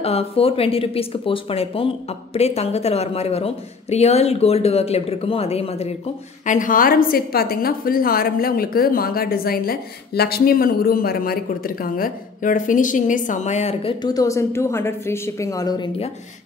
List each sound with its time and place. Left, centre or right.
0.0 s a woman's voice: left